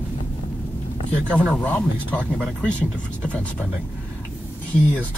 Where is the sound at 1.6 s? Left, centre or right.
Centre.